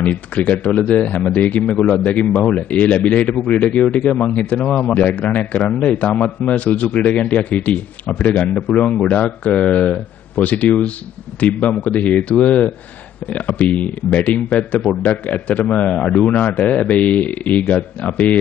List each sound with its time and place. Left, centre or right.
0.0 s a man's voice: left
1.6 s a man's voice: centre
2.2 s a man's voice: left